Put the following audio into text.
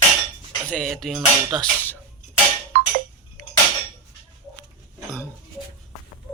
Kasi ito yung nabutas.